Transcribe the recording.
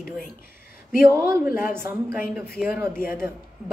Doing? We all will have some kind of fear or the other.